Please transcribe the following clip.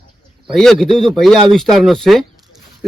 ભાઈએ કીધું હતું, ભાઈ આ વિસ્તારનો જ છે.